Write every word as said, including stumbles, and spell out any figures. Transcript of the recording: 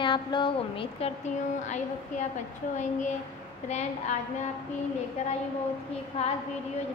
आप लोग? उम्मीद करती हूँ, I hope कि आप अच्छे होंगे। फ्रेंड, आज मैं आपके लिए लेकर आई हूँ बहुत ही ख़ास वीडियो।